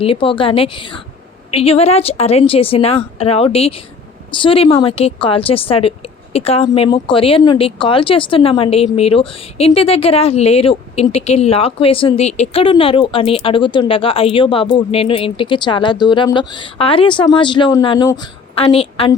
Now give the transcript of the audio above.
వెళ్ళిపోగానే యువరాజ్ అరేంజ్ చేసిన rowdy సూరిమామకి call చేస్తాడు. ఇక మేము కొరియర్ నుండి కాల్ చేస్తున్నామండి, మీరు ఇంటి దగ్గర లేరు, ఇంటికి లాక్ వేసింది, ఎక్కడున్నారు అని అడుగుతుండగా, అయ్యో బాబు నేను ఇంటికి చాలా దూరంలో ఆర్య సమాజ్లో ఉన్నాను అని.